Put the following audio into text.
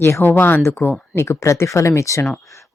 యెహోవా అందుకు నీకు ప్రతిఫలమిచ్చును.